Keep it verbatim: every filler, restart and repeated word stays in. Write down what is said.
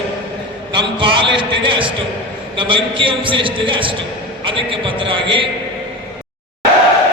ನಮ್ಮ ಪಾಲೆಷ್ಟಿದೆ ಅಷ್ಟು, ನಮ್ಮ ಅಂಕಿ ಅಂಶ ಎಷ್ಟಿದೆ ಅಷ್ಟು, ಅದಕ್ಕೆ ಬದ್ಧರಾಗಿ.